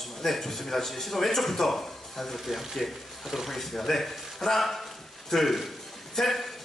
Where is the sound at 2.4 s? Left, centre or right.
Centre.